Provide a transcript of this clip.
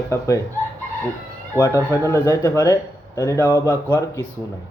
কাপে কোয়ার্টার ফাইনালে যাইতে পারে, তাহলে এটা অবাক হওয়ার কিছু নাই।